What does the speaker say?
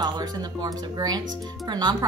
in the forms of grants for nonprofit.